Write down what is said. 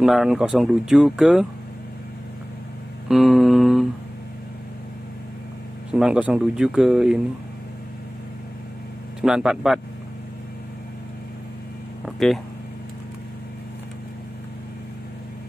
907 ke 907 ke ini 944. Oke.